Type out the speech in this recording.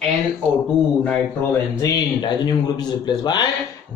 NO2, nitrobenzene. Diazonium group is replaced by.